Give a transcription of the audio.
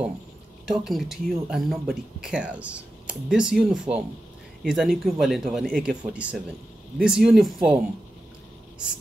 Talking to you and nobody cares. This uniform is an equivalent of an AK-47. This uniform.